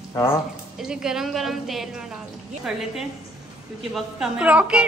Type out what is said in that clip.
हाँ। इसे गरम गरम तेल में डाल कर लेते हैं क्योंकि वक्त कम है।